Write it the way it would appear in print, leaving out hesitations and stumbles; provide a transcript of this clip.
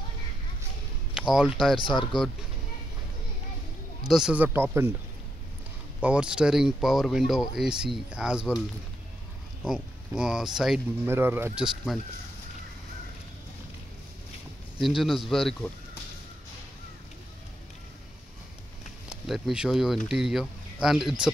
All tires are good. This is a top end. Power steering, power window, AC as well. Oh, side mirror adjustment. Engine is very good. Let me show you interior. And it's a